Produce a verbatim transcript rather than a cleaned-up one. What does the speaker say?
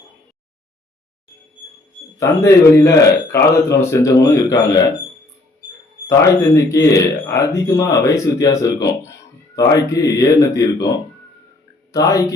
தந்தை வழியில காதல் திருமணம் செஞ்சவங்களும் இருக்காங்க. தாய் தந்தைக்கு அதிகமாக வயசு வித்தியாசம் இருக்கும். தாய்க்கு ஏர்நெத்தி இருக்கும். தாய்க்கு.